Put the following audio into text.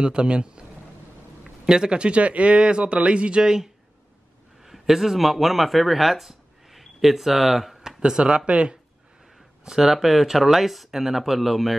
También. Esta cachucha es otra Lazy J. This is one of my favorite hats. It's the Serape Charolais, and then I put a little